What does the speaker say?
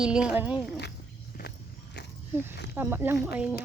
Feeling ano yun. Tama lang, ayun yung.